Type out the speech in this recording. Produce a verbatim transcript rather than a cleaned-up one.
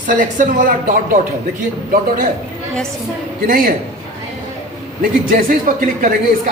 Selection वाला dot dot है, देखिए डॉट डॉट है Yes sir. कि नहीं है, लेकिन जैसे इस पर क्लिक करेंगे इसका।